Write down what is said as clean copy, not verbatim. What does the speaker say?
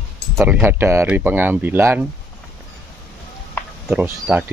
Terlihat dari pengambilan, terus tadi.